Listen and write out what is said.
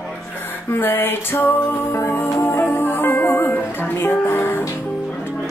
They told me about.